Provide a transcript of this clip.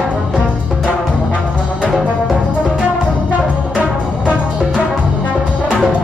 (no speech)